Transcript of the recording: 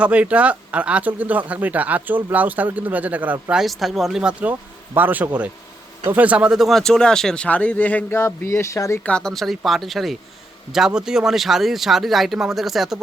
হবে এটা, আর আঁচল কিন্তু থাকবে এটা, আঁচল ব্লাউজ থাকবে কিন্তু magenta colour. Price থাকবে অনলি মাত্র 1200 করে। তো ফ্রেন্ডস, আমাদের দোকানে চলে আসেন, শাড়ি, রেহেঙ্গা, বিয়ের শাড়ি, কাতান শাড়ি, পাটি শাড়ি, যাবতীয় মানে শাড়ির আইটেম আমাদের কাছে এত।